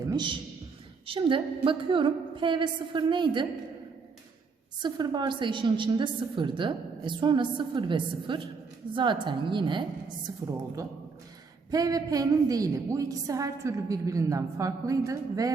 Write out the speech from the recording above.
Demiş. Şimdi bakıyorum, P ve 0 neydi? 0 varsa işin içinde 0'dı. Sonra 0 ve 0 zaten yine 0 oldu. P ve P'nin değili. Bu ikisi her türlü birbirinden farklıydı.